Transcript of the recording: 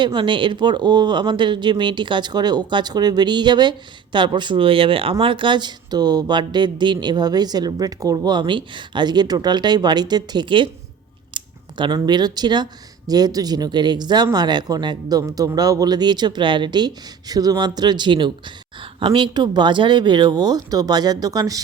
মানে এরপর ও আমাদের যে মেয়েটি কাজ করে, ও কাজ করে বেরিয়ে যাবে, তারপর শুরু হয়ে যাবে আমার কাজ। তো বার্থডের দিন এভাবেই সেলিব্রেট করব আমি আজকে টোটালটাই বাড়িতে থেকে, কারণ বেরোচ্ছি না যেহেতু ঝিনুকের এক্সাম। আর এখন একদম তোমরাও বলে দিয়েছো প্রায়োরিটি শুধুমাত্র ঝিনুক। আমি একটু বাজারে বেরোবো, তো বাজার দোকান।